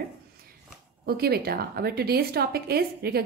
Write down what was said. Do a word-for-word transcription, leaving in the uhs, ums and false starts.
Okay beta, our today's topic is.